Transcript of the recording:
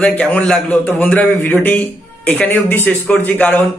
কেমন লাগলো? তো বন্ধুরা, আমি ভিডিওটি এখানে অবধি শেষ করছি, কারণ